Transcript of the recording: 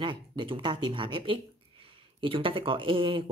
Này để chúng ta tìm hàm fx. Thì chúng ta sẽ có e.